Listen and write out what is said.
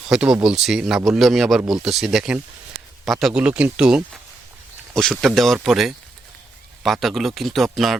হয়তোবা বলছি, না বললেও আমি আবার বলতেছি। দেখেন পাতাগুলো কিন্তু ওষুধটা দেওয়ার পরে পাতাগুলো কিন্তু আপনার।